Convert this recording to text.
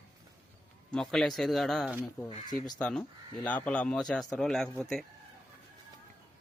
మొక్కలు వేసేది కూడా మీకు చూపిస్తాను. ఈ లోపల మోసేస్తారో లేకపోతే.